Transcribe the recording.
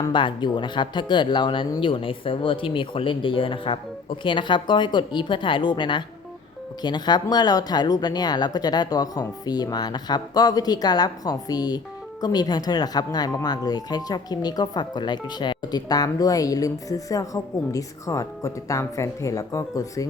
ำบากอยู่นะครับ ถ้าเกิดเรานั้นอยู่ในเซิร์ฟเวอร์ที่มีคนเล่นเยอะๆนะครับ โอเคนะครับ ก็ให้กด E เพื่อถ่ายรูปเลยนะ โอเคนะครับ เมื่อเราถ่ายรูปแล้วเนี่ย เราก็จะได้ตัวของฟรีมานะครับ ก็วิธีการรับของฟรีก็มีเพียงเท่านี้แหละครับ ง่ายมากๆเลย ใครชอบคลิปนี้ก็ฝากกดไลค์กดแชร์ กดติดตามด้วย อย่าลืมซื้อเสื้อเข้ากลุ่ม Discord กดติดตามแฟนเพจแล้วก็กดซื้อ